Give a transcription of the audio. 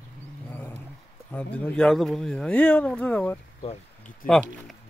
Ha, Dino geldi bunu ya. İyi oğlum, orada da var. Bak gitti. Ha.